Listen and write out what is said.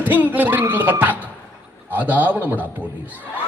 അതാവണമടാ police.